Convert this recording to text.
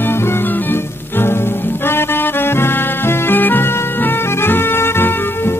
(no speech)